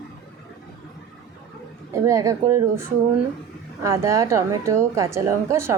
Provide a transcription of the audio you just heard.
এবার এক এক করে রসুন, আদা, টমেটো, কাঁচা লঙ্কা সব।